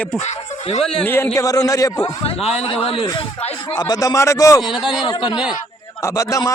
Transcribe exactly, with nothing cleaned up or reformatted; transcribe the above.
చెప్పు. ఎవరు లేరు. నీ వెనక ఎవరు ఉన్నారు చెప్పు. నా వెనక ఎవరు లేరు. అబద్ధం ఆడకు. వెనక నేను ఒక్కనే. అబద్ధం.